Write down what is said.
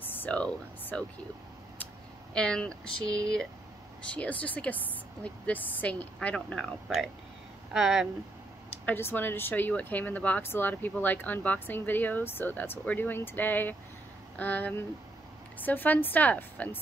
So, so cute. And she is just like this saint. I don't know, but I just wanted to show you what came in the box. A lot of people like unboxing videos, so that's what we're doing today. So fun stuff, fun.